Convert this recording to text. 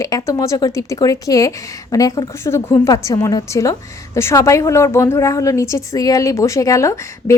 এত মজা করে তৃপ্তি করে খেয়ে মানে এখন শুধু ঘুম পাচ্ছে মনে হচ্ছিল। তো সবাই হলো ওর বন্ধুরা হলো নিচে সিরিয়ালি বসে গেল।